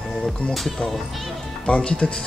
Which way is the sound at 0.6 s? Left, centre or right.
Centre.